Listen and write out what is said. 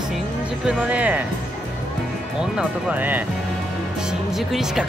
新宿のね、女男はね、新宿にしか。